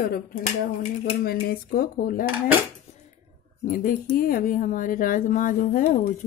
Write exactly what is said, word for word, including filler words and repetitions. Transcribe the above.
और अब ठंडा होने पर मैंने इसको खोला है। ये देखिए अभी हमारे राजमा जो है हो चुके।